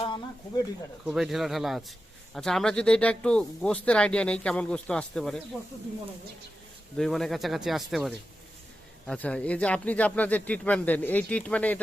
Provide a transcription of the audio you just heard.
না, খুবই ঢিলা ঢালা। খুবই ঢেলা ঢালা আছে। আচ্ছা, আমরা যদি এটা একটু গোস্তের আইডিয়া নেই, কেমন গোস্ত আসতে পারে? গোস্ত 2 মণ হবে। 2 মনের কাছাকাছি আসতে পারে। আচ্ছা, এই যে আপনি যে আপনার যে ট্রিটমেন্ট দেন, এই ট্রিটমেন্টে এটা।